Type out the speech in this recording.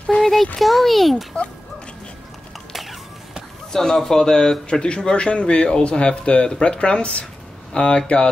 Where are they going? So now for the traditional version, we also have the breadcrumbs. I got